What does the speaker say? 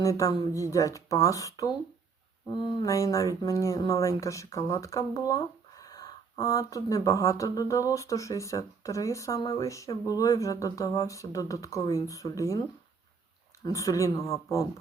Вони там їдять пасту. У неї навіть мені маленька шоколадка була. А тут небагато додало, 163 саме вище було, і вже додавався додатковий інсулін. Інсулінова помпа.